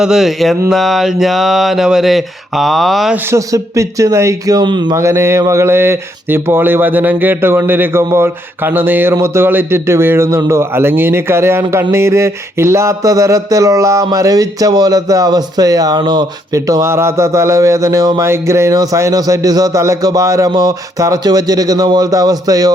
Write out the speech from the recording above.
എന്നാൽ ഞാൻ അവരെ ആശ്വസിപ്പിച്ച് നയിക്കും. മകനെ, മകളെ, ഇപ്പോൾ ഈ വചനം കേട്ടുകൊണ്ടിരിക്കുമ്പോൾ കണ്ണുനീർ മുത്തുകളിട്ടിട്ട് വീഴുന്നുണ്ടോ? അല്ലെങ്കിൽ ഇനി കരയാൻ കണ്ണീര് ഇല്ലാത്ത തരത്തിലുള്ള മരവിച്ച പോലത്തെ അവസ്ഥയാണോ? വിട്ടുമാറാത്ത തലവേദനയോ മൈഗ്രെയിനോ സൈനോസൈറ്റിസോ തലക്ക് ഭാരമോ തറച്ചു വച്ചിരിക്കുന്ന പോലത്തെ അവസ്ഥയോ?